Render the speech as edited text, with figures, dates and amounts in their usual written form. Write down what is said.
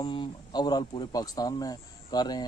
हम ओवरऑल पूरे पाकिस्तान में कर रहे हैं।